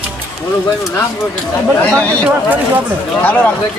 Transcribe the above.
બોલુભાઈનું નામ રોશન. ચાલો રાખો.